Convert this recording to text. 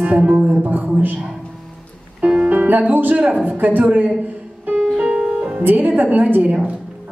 С тобой похожи на двух жирафов, которые делят одно дерево.